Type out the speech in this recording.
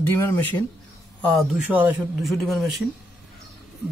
ডিমের মেশিন, 200 250 200 ডিমের মেশিন।